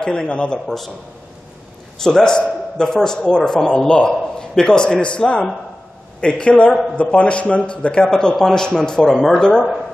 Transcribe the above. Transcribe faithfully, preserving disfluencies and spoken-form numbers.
Killing another person. So that's the first order from Allah. Because in Islam, a killer, the punishment, the capital punishment for a murderer.